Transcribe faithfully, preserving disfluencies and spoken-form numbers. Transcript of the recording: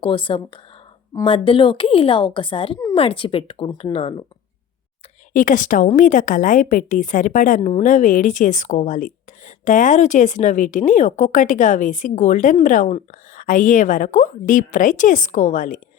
కోసం మధ్యలోకి ఇలా ఒకసారి మడిచి పెట్టుకుంటున్నాను. ఇక స్టవ్ మీద కళాయి పెట్టి సరిపడా నూనె వేడి చేసుకోవాలి. తయారు చేసిన వీటిని ఒక్కొక్కటిగా వేసి గోల్డెన్ బ్రౌన్ అయ్యే వరకు డీప్ ఫ్రై చేసుకోవాలి.